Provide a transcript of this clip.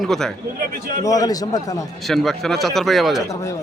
কোথায়? নোয়াখালী সেনবাগ থানা। সেনবাগ থানা, চাতারপাইয়া বাজার।